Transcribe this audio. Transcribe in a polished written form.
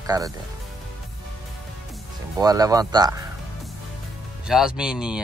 Cara dela. Simbora levantar. Jasmininha.